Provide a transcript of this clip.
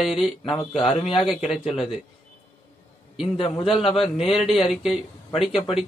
Diary நமக்கு அருமையாக கிடைத்துள்ளது. இந்த முதல் நபர் நேரடி அறிக்கை படிக்க படிக்க.